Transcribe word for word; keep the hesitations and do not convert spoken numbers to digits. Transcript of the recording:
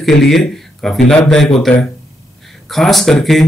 के लिए काफी लाभदायक होता है। खास करके।